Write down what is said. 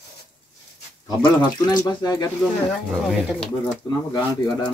කබල රත් වුණායින් පස්සේ ආයෙ ගැටලුවක් නෑ. ඔව් නේද? කබල රත් වුණාම ගානට වඩා.